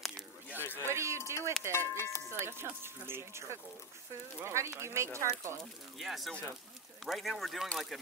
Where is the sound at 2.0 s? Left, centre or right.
Left.